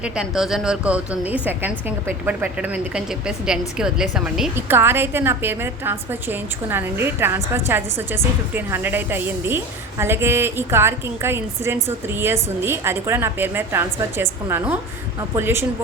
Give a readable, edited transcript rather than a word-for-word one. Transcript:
10,000 వరకు అవుతుంది. సెకండ్స్కి ఇంకా పెట్టుబడి పెట్టడం ఎందుకని చెప్పేసి డెంట్స్కి వదిలేసామండి. ఈ కార్ అయితే నా పేరు మీద ట్రాన్స్ఫర్ చేయించుకున్నానండి. ట్రాన్స్ఫర్ ఛార్జెస్ వచ్చేసి 1500 అయితే అయ్యింది. అలాగే ఈ కార్కి ఇంకా ఇన్సూరెన్స్ 3 years ఉంది. అది కూడా నా పేరు మీద ట్రాన్స్ఫర్ చేసుకున్నాను. పొల్యూషన్.